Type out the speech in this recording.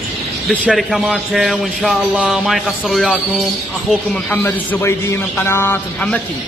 بالشركة مالته، وان شاء الله ما يقصر وياكم. أخوكم محمد الزبيدي من قناة محمد تيم.